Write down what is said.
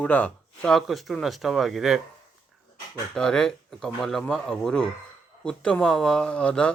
ಕೂಡ ಸಾಕಷ್ಟು ನಷ್ಟವಾಗಿದೆ. ಒಟ್ಟಾರೆ ಕಮಲಮ್ಮ ಅವರು ಉತ್ತಮವಾದ.